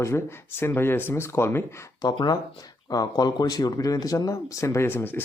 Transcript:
আসবে send via SMS, call me. তো আপনারা কল করে সেই ওটিপিটা নিতে চান না, send via SMS।